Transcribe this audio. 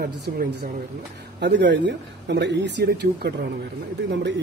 Adjustable ranges ആണ് വരുന്നത്. അത് കഴിഞ്ഞ് നമ്മുടെ AC-യുടെ ട്യൂബ് കട്ടറാണ് വരുന്നത്. ഇത് നമ്മുടെ